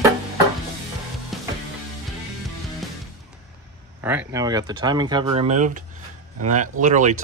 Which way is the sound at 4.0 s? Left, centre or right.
Centre.